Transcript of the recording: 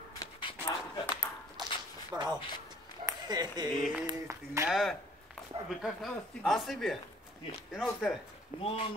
Браво! Стигна, бе. Абе, как трябва да стигна? Аз се бия. Едно с тебе. Но.